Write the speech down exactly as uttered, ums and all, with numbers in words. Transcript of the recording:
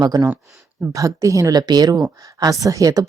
మగును. భక్తిహీనుల పేరు అసహ్యత.